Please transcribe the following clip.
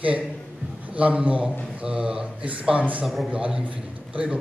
Che l'hanno espansa proprio all'infinito. Credo.